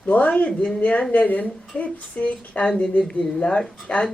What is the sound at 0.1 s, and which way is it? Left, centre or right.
Speech, left.